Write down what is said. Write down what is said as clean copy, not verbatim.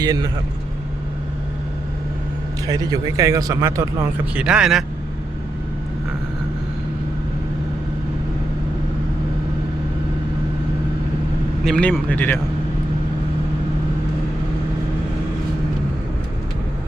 เย็นนะครับ ใครที่อยู่ใกล้ๆก็สามารถทดลองขับขี่ได้นะ นิ่มๆเลยทีเดียว